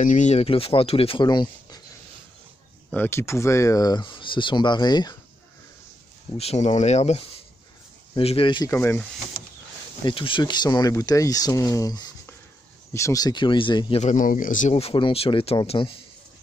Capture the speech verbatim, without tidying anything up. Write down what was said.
La nuit, avec le froid, tous les frelons euh, qui pouvaient euh, se sont barrés ou sont dans l'herbe. Mais je vérifie quand même. Et tous ceux qui sont dans les bouteilles, ils sont, ils sont sécurisés. Il y a vraiment zéro frelon sur les tentes, hein.